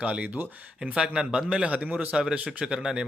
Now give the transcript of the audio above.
ಖಾಲಿ ಇದ್ವು. ಇನ್ಫ್ಯಾಕ್ಟ್ ನಾನು ಬಂದ ಮೇಲೆ 13,000 ಶಿಕ್ಷಕರನ್ನ ನೇಮಕ.